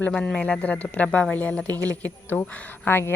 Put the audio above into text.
ಬಂದ ಮೇಲೆ ಅದರದ್ದು ಪ್ರಭಾವಳಿ ಎಲ್ಲ ತೆಗಿಲಿಕ್ಕಿತ್ತು. ಹಾಗೆ.